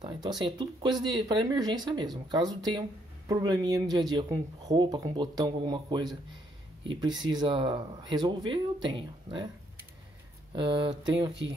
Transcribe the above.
Tá? Então assim, é tudo coisa para emergência mesmo. Caso tenha um probleminha no dia a dia com roupa, com botão, com alguma coisa e precisa resolver, eu tenho, né? Tenho aqui.